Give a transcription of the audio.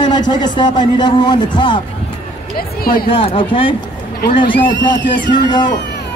I take a step, I need everyone to clap. Like that, okay? We're gonna try to practice. Here we go.